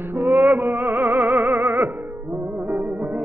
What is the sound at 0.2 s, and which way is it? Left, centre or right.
Music, right.